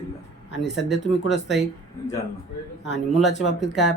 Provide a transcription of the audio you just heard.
आणि सध्या तुम्ही कुठं स्थायिक? जालना. आणि मुलाच्या बाबतीत काय?